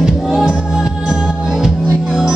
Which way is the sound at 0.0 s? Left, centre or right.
Centre.